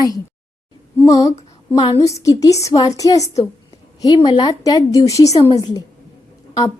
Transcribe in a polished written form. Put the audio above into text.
नाही. मग माणूस किती स्वार्थी असतो हे मला त्या दिवशी समजले.